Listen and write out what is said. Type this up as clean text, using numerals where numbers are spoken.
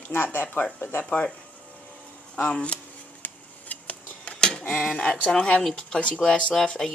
Not that part, but that part. And I don't have any plexiglass left, I